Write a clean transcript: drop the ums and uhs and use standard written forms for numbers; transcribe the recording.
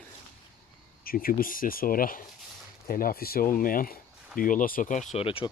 Çünkü bu size sonra telafisi olmayan bir yola sokar. Sonra çok